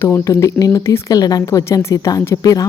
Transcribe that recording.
ఉంటుంది. నిన్ను తీసుకెళ్ళడానికి వచ్చాను సీత అని చెప్పి.